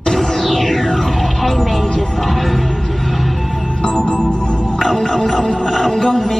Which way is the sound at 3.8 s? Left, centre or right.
Left.